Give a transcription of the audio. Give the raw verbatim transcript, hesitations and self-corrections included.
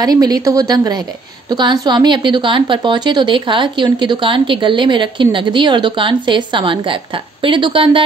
मिली तो वो दंग रह गए। दुकान स्वामी अपनी दुकान पर पहुंचे तो देखा कि उनकी दुकान के गल्ले में रखी नकदी और दुकान से सामान गायब था। पीड़ित दुकानदार।